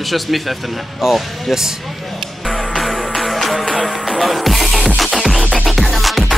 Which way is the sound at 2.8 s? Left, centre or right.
Centre.